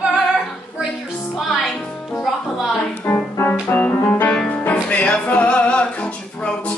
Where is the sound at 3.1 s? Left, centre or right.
Left.